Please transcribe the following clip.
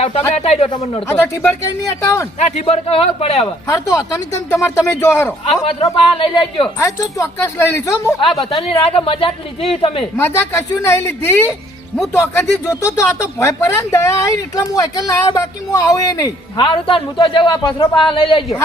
તમે હટાઈ દો, તમને નડતો. આ તો ઠીબર કઈ નહીં હટાવો ને. આ ઠીબર કહો પડે હવે. હાર તો હતો નહીં, તમે તમારે તમે જો હરો. આ પથરો પા લઈ લેજો. આ તો ચોક્કસ લઈ લીધો હું. આ બધાની રાગ મજાક લીધી તમે. મજા કશું નહીં લીધી. હું તોકનથી જોતો તો આ તો ભય પડે ને દયા આવી ને એટલે હું એકલ ના આવ્યો, બાકી હું આવું એ નહીં. હારું તાર હું તો જવું, આ પથરો પા લઈ લેજો.